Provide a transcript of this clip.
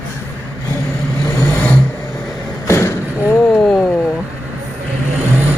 โอ้